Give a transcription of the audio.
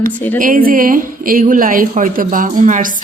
এই যে এইগুলাই হয়তো বা ওনার।